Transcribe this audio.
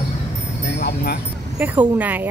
Đèn lồng hả? Cái khu này.